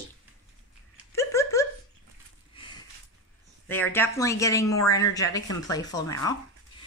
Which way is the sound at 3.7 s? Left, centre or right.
Centre.